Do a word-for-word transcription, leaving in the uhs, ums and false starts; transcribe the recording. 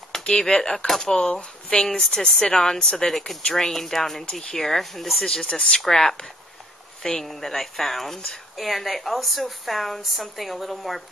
Gave it a couple things to sit on so that it could drain down into here. And this is just a scrap thing that I found. And I also found something a little more